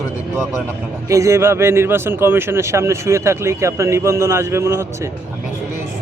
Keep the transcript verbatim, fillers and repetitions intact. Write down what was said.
করে দিক, দোয়া করেন আপনারা। এই যে এভাবে নির্বাচন কমিশনের সামনে শুয়ে থাকলেই কি আপনার নিবন্ধন আসবে মনে হচ্ছে? আমি আসলে।